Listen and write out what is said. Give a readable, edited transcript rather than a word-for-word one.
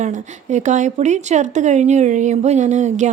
കായപ്പൊടി ചേർത്ത് കഴിഞ്ഞ് കഴിയുമ്പോൾ ഞാൻ.